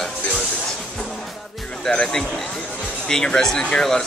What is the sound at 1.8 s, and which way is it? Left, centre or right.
Speech, centre.